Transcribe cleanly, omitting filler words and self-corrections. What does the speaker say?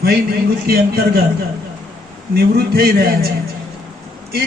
વય નિવૃત્તિ અંતર્ગત નિવૃત્ત થઈ રહ્યા છે. એ.